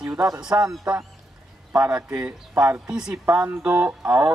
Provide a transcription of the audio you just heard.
Ciudad Santa, para que participando ahora.